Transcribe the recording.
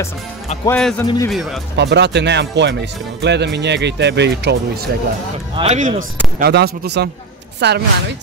Jesam. A ko je zanimljiviji, brate? Pa brate, nemam pojma iskreno. Gledam i njega i tebe i Čodu i sve gledam. Aj vidimo se. Evo danas smo tu sa Sara Milanović.